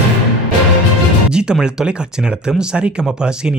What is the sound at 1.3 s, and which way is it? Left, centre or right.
Speech, centre.